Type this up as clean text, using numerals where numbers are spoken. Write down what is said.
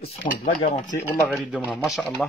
سخون ب la garantie، والله غير يدو منهم ما شاء الله.